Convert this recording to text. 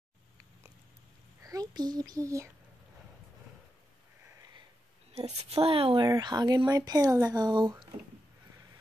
Hi, baby. Miss Flower hugging my pillow.